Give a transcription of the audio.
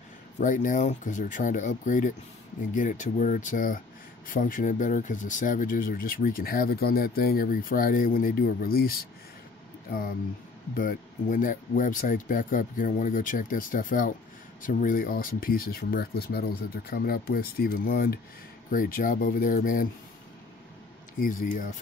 right now because they're trying to upgrade it and get it to where it's functioning better, because the Savages are just wreaking havoc on that thing every Friday when they do a release. But when that website's back up, you're going to want to go check that stuff out. Some really awesome pieces from Reckless Metals that they're coming up with. Steven Lund, great job over there, man. He's the